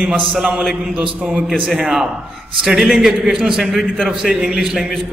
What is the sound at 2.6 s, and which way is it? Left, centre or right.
Mantra, centre.